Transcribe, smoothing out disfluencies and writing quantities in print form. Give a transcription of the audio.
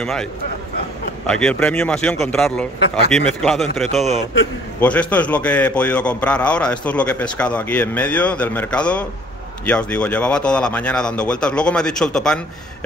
Hay. Aquí el premium ha sido encontrarlo, aquí mezclado entre todo. Pues esto es lo que he podido comprar ahora, esto es lo que he pescado aquí en medio del mercado. Ya os digo, llevaba toda la mañana dando vueltas. Luego me ha dicho el Topán,